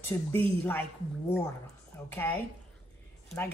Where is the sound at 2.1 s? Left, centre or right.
Centre.